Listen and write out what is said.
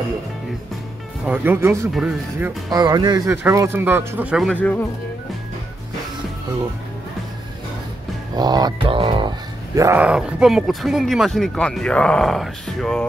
예. 아, 영수증 보내주세요. 아, 안녕히 계세요. 잘 먹었습니다. 추석 잘 보내세요. 아이고. 아따. 야, 국밥 먹고 찬 공기 마시니까, 야, 씨.